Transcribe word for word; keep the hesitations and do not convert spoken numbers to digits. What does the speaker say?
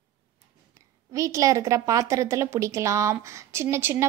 வீட்டில் இருக்கிற பாத்திரத்தில் பிடிக்கலாம், சின்ன சின்ன.